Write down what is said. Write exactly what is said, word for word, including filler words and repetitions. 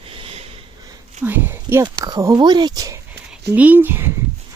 Ой, як говорять, лінь.